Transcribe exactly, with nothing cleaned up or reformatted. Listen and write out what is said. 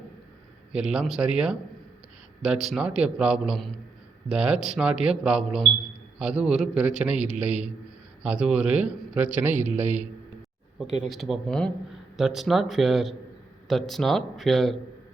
எல்லாம் சரியா? That's not a problem. That's not a problem. அது ஒரு பிரச்சனை இல்லை. அது ஒரு பிரச்சனை இல்லை. ஓகே, நெக்ஸ்ட் பார்ப்போம். That's not fair. That's not fair.